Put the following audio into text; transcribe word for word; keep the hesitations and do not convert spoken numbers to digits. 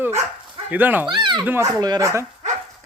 ഇതാണോ? ഇത് മാത്രമേ ഉള്ളൂ കരാട്ടെ?